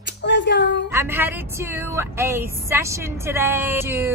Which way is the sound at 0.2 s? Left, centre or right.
Left.